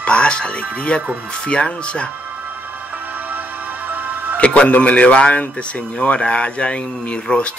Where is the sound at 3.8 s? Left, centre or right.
Right.